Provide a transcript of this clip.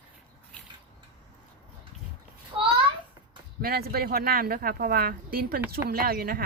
แม่น่าจะไปได้รดน้ำด้วยค่ะ เพราะว่าดินเพิ่นชุ่มแล้วอยู่นะคะ